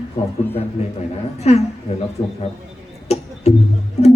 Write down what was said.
ขอบคุณแฟนเพลงหน่อยนะ ค่ะ เชิญรับชมครับ